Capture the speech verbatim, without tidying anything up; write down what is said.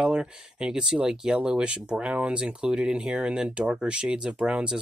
Color, and you can see like yellowish browns included in here, and then darker shades of browns as